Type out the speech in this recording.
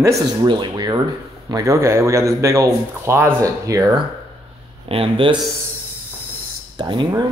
This is really weird. I'm like, okay, we got this big old closet here and this dining room.